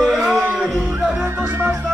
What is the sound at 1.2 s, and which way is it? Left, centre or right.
Music, right.